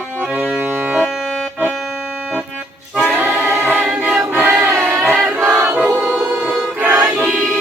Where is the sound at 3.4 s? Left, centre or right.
Right.